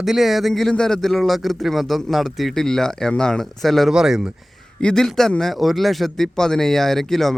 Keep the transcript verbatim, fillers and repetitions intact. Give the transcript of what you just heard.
അതിലേതെങ്കിലും തരത്തിലുള്ള കൃത്രിമത്വം നടത്തിയിട്ടില്ല എന്നാണ് സെല്ലർ പറയുന്നത്. ഇതിൽ തന്നെ ഒരു ലക്ഷത്തി പതിനയ്യായിരം കിലോമീറ്റർ.